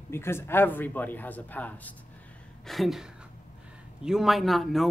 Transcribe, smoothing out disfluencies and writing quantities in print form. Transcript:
Because everybody has a past. And you might not know